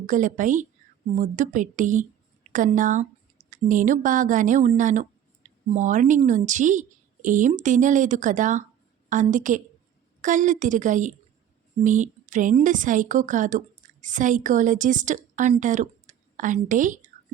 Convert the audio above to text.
బుగ్గలపై ముద్దు పెట్టి, కన్నా నేను బాగానే ఉన్నాను. మార్నింగ్ నుంచి ఏం తినలేదు కదా, అందుకే కళ్ళు తిరిగాయి. మీ ఫ్రెండ్ సైకో కాదు, సైకాలజిస్ట్ అంటారు. అంటే.